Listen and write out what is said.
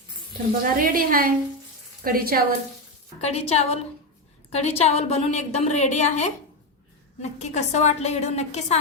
तर बघा, रेडी आहे कढी चावल. कढी चावल बनवून एकदम रेडी आहे. नक्की कसं वाटलं व्हिडिओ नक्की सांगा.